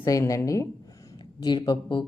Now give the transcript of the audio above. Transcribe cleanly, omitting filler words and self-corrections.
అయిందండి. జీడిపప్పు,